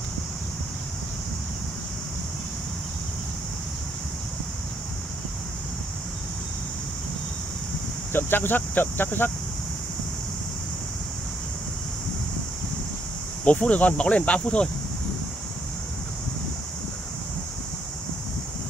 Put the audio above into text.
Chậm chắc sắc, chậm chắc sắc. 1 phút rồi con, máu lên 3 phút thôi.